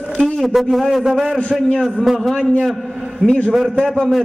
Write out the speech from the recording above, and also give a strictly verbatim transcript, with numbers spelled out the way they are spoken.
І добігає завершення змагання між вертепами.